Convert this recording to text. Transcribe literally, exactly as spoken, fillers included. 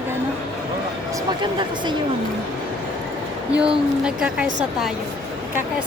Ano? Mas maganda kasi yung yung nagkakaisa tayo. Nagkakaisa.